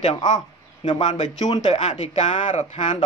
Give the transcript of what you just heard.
ទាំងអស់នឹងបានបញ្ជូនទៅអធិការដ្ឋាន។